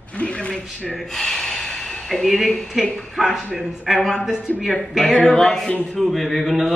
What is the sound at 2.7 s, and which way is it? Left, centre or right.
A man's voice, centre.